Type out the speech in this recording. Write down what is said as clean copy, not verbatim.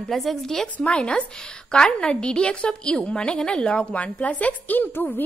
Plus x dx minus কার না ddx of you, মানে এখানে log one plus x into v।